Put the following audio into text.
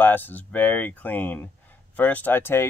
Glass is very clean. First, I take